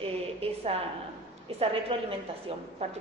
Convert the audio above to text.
esa retroalimentación.